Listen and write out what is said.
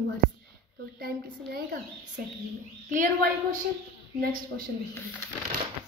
Hours. तो time किस में आएगा? सेकंड में। क्लियर हुआ ये question? Next question देखिए।